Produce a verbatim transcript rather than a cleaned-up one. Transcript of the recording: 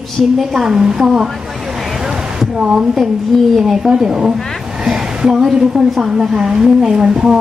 ชิ้นด้วยกันก็ พร้อมเต็มที่ยังไงก็เดี๋ยว ร้องให้ทุกๆคนฟังนะคะเนื่องในวันพ่อ